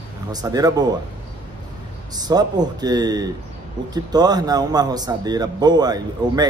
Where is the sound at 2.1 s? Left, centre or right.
Centre.